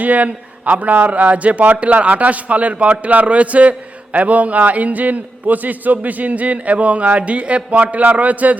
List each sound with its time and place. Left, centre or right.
0.0 s a man's voice: right